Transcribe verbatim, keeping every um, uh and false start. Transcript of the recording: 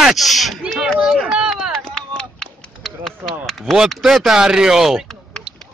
Красава. Вот это орел!